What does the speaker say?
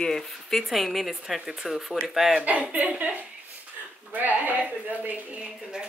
Yeah, 15 minutes turned into 45 minutes. Bruh, I had to go back in because I